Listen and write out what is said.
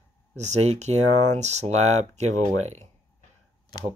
Zaqian slab giveaway. I hope